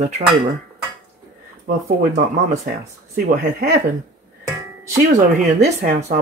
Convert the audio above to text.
The trailer before we bought Mama's house. See what had happened? She was over here in this house all